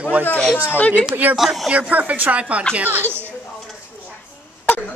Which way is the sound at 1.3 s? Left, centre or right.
Centre.